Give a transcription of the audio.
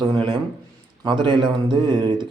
நிலையம் மதுரையில் வந்து இது.